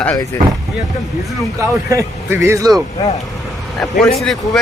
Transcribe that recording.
হয়েছে। একদম ভিজলুম কাউ নাই। তুই ভিজলু? হ্যাঁ। পরিস্থিতি খুব।